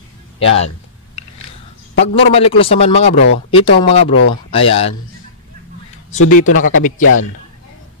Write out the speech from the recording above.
Yan. Pag normally close naman mga bro, itong mga bro, ayan. So dito nakakabit yan.